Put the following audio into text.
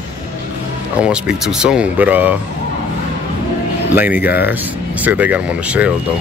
I don't want to speak too soon, but Laney guys said they got them on the shelves though.